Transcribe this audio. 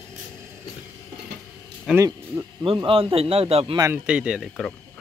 អានេះមើលអូនតិចនៅតែប្រហែលនាទីទៀតទេគ្រប់។